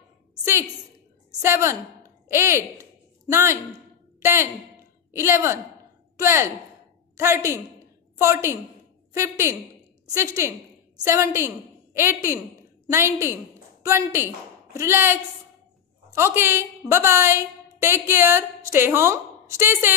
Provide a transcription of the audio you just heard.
6, 7, 8, 9, 10, 11, 12, 13, 14, 15, 16, 17, 18, 19, 20. Relax. Okay, bye bye. Take care. Stay home. Stay safe.